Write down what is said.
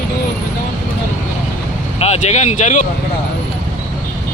జగన్ జరుగు.